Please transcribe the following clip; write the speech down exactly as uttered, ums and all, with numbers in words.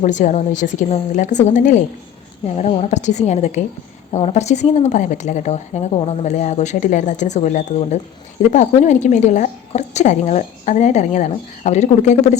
പൊളിച്ച് കാണുമെന്ന് വിശ്വസിക്കുന്നു. എല്ലാവർക്കും സുഖം തന്നെയല്ലേ? ഞങ്ങളുടെ ഓണ പർച്ചേസിങ് ആണിതൊക്കെ. ഓണ പർച്ചേസിംഗ് എന്നൊന്നും പറയാൻ പറ്റില്ല കേട്ടോ. ഞങ്ങൾക്ക് ഓണമൊന്നും വലിയ ആഘോഷമായിട്ടില്ലായിരുന്നു, അച്ഛന് സുഖമില്ലാത്തത് കൊണ്ട്. ഇതിപ്പോൾ അക്കുവിനും എനിക്കും വേണ്ടിയുള്ള കുറച്ച് കാര്യങ്ങൾ അതിനായിട്ട് ഇറങ്ങിയതാണ്. അവരൊരു കുടുക്കയൊക്കെ പൊട്ടിച്ച്.